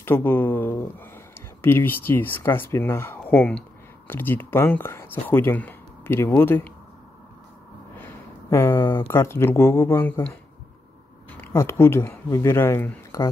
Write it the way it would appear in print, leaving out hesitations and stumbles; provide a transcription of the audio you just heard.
Чтобы перевести с Каспи на Home Credit Bank, заходим в переводы, карту другого банка. Откуда выбираем.